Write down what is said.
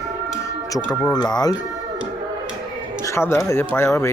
চোখটা পুরো লাল সাদা, এই যে পায়ে আবার।